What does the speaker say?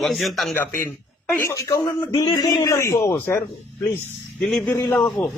Huwag niyong tanggapin. Ay, ikaw na nag-delivery. Delivery lang po ako, sir. Please. Delivery lang ako.